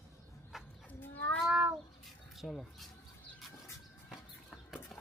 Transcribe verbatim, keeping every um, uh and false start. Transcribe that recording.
চলো।